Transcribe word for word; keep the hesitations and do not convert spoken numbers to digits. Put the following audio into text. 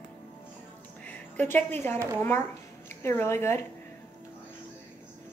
Go check these out at Walmart. They're really good.